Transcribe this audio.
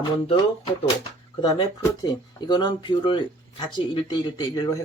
아몬드, 호두, 그 다음에 프로틴. 이거는 비율을 같이 1대1대1로.